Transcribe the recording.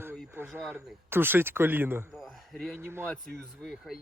І пожарних. Тушить коліно. Да, реанімацію звиха.